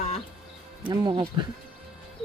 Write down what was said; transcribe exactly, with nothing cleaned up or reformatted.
น้ำหมอก